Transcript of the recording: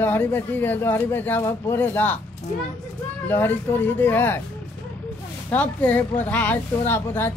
लोहरी बेची, लोहरी बेचा पोरे ला लोहरी तोड़ ही दे है। सब के है पौधा है, तोरा पौधा।